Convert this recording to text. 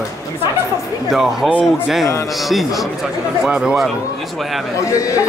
The whole game. Sheesh. What happened? What happened? So this is what happened.